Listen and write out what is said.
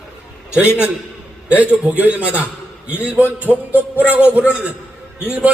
저희는 매주 목요일마다 일본 총독부라고 부르는 일본